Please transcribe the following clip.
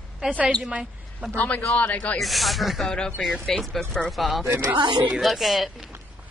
I decided to do my Oh my god, I got your cover photo for your Facebook profile. Let me see this. Look at.